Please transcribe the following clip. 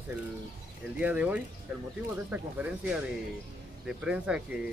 El día de hoy, el motivo de esta conferencia de prensa que